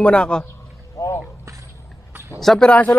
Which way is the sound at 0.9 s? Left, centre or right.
Left.